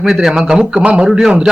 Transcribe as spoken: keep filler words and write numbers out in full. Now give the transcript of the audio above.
தெரியாம கமுக்கமா மறுபடியும் வந்துட்டு.